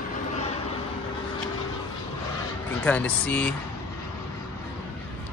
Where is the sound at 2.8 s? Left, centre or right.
Centre.